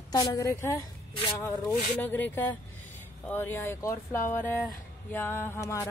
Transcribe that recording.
पत्ता लग रखा है, यहाँ रोज लग रखा है और यहाँ एक और फ्लावर है। यहाँ हमारा।